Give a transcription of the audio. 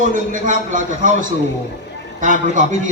หนึ่งนะครับ เราจะเข้าสู่การประกอบพิธี